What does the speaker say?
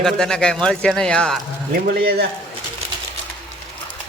તને કઈ મળશે નહીં. હા. લીંબુ લઈ જા.